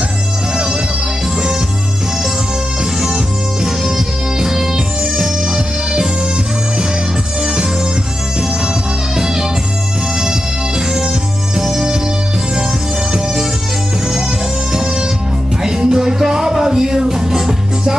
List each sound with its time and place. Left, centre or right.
3.6 s music: centre
9.1 s music: centre
11.5 s music: centre
14.7 s music: centre